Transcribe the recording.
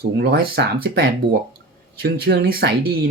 สูง 138 บวก เชื่องเชื่องนิสัยดี